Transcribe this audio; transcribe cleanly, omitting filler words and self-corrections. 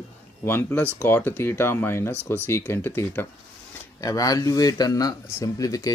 1 plus cot theta minus cosecant theta. Evaluate అన్న simplification.